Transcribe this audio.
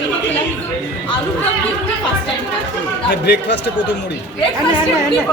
খেলাম, কিন্তু আলুর দম দিয়ে মুড়ি ফার্স্ট টাইম। হ্যাঁ, ব্রেকফাস্টে প্রথম মুড়ি। ব্রেকফাস্টে মুড়ি।